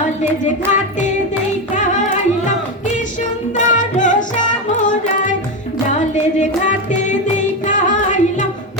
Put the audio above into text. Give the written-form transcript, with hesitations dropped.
জলের ঘাটে দেখাইলাম কি সুন্দর শ্যামরায়, জলের ঘাটে দেখাইলাম।